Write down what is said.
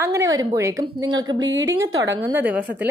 അങ്ങനെ വരുമ്പോഴേക്കും നിങ്ങൾക്ക് ബ്ലീഡിങ് തുടങ്ങുന്ന ദിവസത്തിൽ